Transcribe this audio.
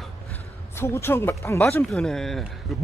서구청 딱 맞은편에.